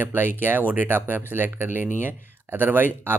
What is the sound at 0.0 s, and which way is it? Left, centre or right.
Speech, right.